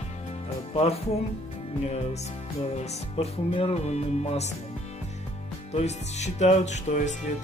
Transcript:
Парфюм с парфюмированным маслом. То есть считают, что если